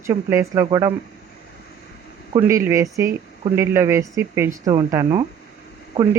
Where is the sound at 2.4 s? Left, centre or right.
Centre.